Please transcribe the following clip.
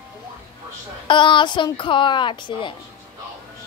An awesome car accident.